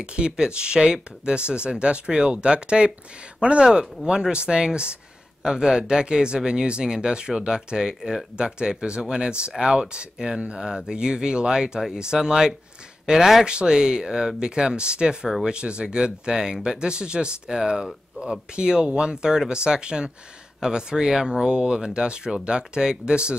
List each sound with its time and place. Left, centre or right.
0.0 s speech: right